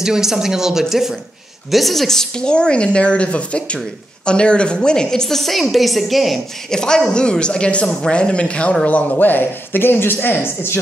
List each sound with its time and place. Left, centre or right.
0.0 s a woman's voice: centre
6.7 s speech: centre; by 10.8 s left